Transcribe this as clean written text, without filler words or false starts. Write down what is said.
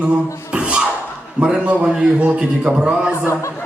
Мариновані іголки дикобраза.